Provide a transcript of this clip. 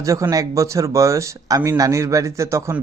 যখন 1 বছর বয়স, আমি নানির বাড়িতে তখন।